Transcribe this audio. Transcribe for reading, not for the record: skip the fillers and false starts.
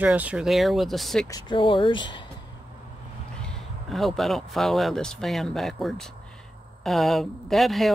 Dresser there with the 6 drawers. I hope I don't fall out of this van backwards. That